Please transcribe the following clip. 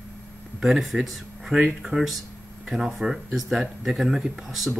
Benefits credit cards can offer is that they can make it possible.